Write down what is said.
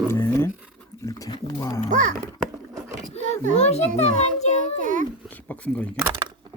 네, 이렇게. 우와. 멋있다, 완전. 킥박스인가 이게?